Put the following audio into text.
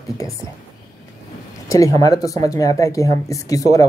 कैसे। चलिए, हमारा तो समझ में आता है कि हम इस किशोर।